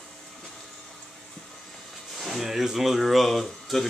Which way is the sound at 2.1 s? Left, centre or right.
Centre.